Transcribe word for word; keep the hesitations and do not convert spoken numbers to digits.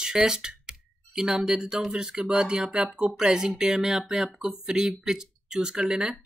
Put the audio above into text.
Test की नाम दे देता हूँ। फिर उसके बाद यहाँ पे आपको प्राइसिंग टेयर में यहाँ पे आपको फ्री पे चूज़ कर लेना है।